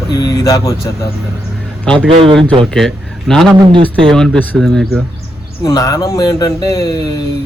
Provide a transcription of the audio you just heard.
ఈ దాకా వచ్చారు తాతగారు. తాతగారి గురించి ఓకే, నానమ్మని చూస్తే ఏమనిపిస్తుంది మీకు? నానమ్మ ఏంటంటే